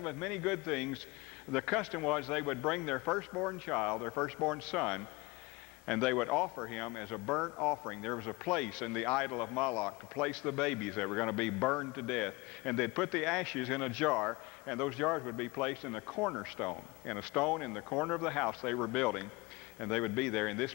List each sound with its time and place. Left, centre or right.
0.0 s a man's voice: centre
15.4 s a man's voice: left